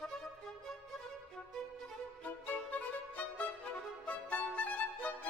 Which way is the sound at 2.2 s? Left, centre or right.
Left.